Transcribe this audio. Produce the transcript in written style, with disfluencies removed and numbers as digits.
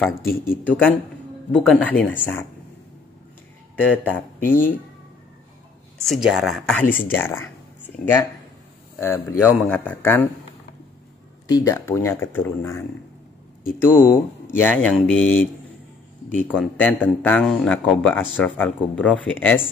Faqih itu kan bukan ahli nasab, tetapi sejarah, ahli sejarah. Sehingga beliau mengatakan tidak punya keturunan. Itu ya yang di konten tentang Naqabah Ashraf Al-Kubra vs.